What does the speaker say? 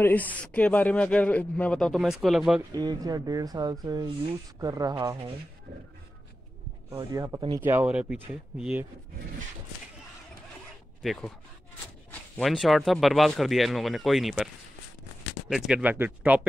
इसके बारे में अगर मैं बताऊँ तो मैं इसको लगभग 1 या 1.5 साल से यूज़ कर रहा हूँ। और यह पता नहीं क्या हो रहा है पीछे, ये देखो वन शॉट था, बर्बाद कर दिया इन लोगों ने, कोई नहीं। पर let's get back to topic.